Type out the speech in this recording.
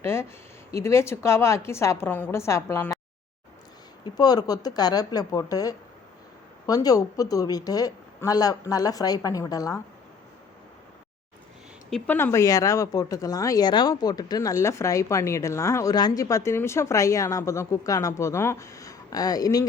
இதுவே சுக்காவாக ஆக்கி சாப்பிட்றவங்க கூட சாப்பிட்லாம். இப்போ ஒரு கொத்து கருவேப்பிலை போட்டு கொஞ்சம் உப்பு தூவிட்டு நல்லா நல்லா ஃப்ரை பண்ணி விடலாம். இப்போ நம்ம எறாவை போட்டுக்கலாம். எறாவை போட்டுட்டு நல்லா ஃப்ரை பண்ணிடலாம். ஒரு 5-10 நிமிஷம் ஃப்ரை ஆனால் போதும், குக் ஆனால் போதும். நீங்கள்.